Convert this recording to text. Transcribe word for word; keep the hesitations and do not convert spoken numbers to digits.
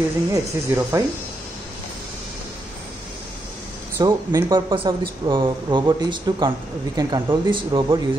Using a X C zero five. So main purpose of this uh, robot is to we can control this robot using.